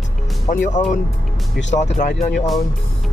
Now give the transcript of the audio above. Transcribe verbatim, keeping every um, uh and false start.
On your own, you started riding on your own.